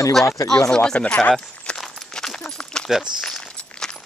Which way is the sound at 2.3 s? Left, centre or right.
Centre.